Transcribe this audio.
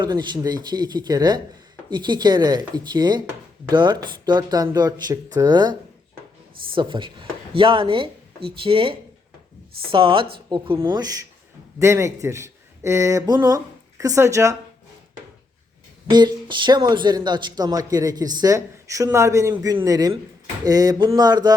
4'ün içinde 2, 2 kere. 2 kere 2, 4. 4'ten 4 çıktı. 0. Yani 2 saat okumuş demektir. Bunu kısaca bir şema üzerinde açıklamak gerekirse şunlar benim günlerim. Bunlar da